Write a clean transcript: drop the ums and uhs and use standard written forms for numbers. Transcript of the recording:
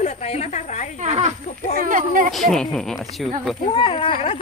Trae la atarraya. Machuco.